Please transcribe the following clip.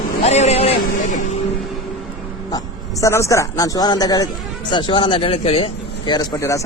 ಅರೆ ಅರೆ ಅರೆ. ಸರ್ ನಮಸ್ಕಾರ, ನಾನು ಶಿವಾನಂದ ಅಡ್ಯಾಳಿ ಸರ್, ಶಿವಾನಂದ ಅಡ್ಯಾಳಿ ಅಂತ ಹೇಳಿ KRS ಪಾರ್ಟಿ.